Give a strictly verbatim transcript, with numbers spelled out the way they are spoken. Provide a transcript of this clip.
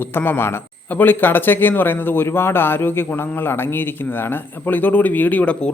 ഉത്തമമാണ്. അപ്പോൾ ഈ കടച്ചക്ക എന്ന് പറയുന്നത് ഒരുപാട് ആരോഗ്യ ഗുണങ്ങൾ അടങ്ങിയിരിക്കുന്നതാണ്. അപ്പോൾ ഇതോടുകൂടി വീഡിയോ ഇവിടെ പൂർണ്ണ.